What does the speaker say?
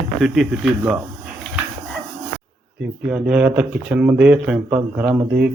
Sweety Sweety blog. Sweety आली आहे आता किचनमध्ये, स्वयंपाकघरामध्ये.